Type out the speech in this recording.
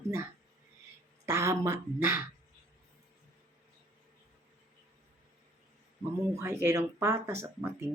Na. Tama na. Mamuhay kayo ng patas at matino.